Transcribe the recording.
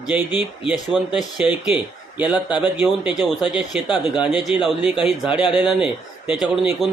जयदीप यशवंत शेळके याला ताब्यात घेऊन त्याच्या ऊसाच्या शेतात गांजाची लावलेली काही झाडे आढळल्याने त्याच्याकडून एकूण.